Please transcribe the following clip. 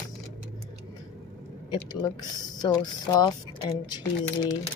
It looks so soft and cheesy.